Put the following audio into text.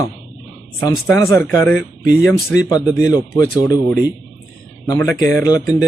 സംസ്ഥാന സർക്കാർ PM Shri പദ്ധതിയിൽ ഒപ്പുവെച്ചോടുകൂടി നമ്മുടെ കേരളത്തിന്റെ